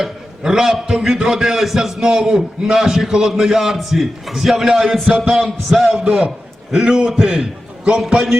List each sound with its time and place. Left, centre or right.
0.0 s a man's voice: centre